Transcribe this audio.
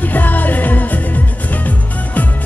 Gitary.